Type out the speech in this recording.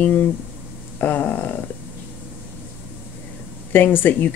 Things that you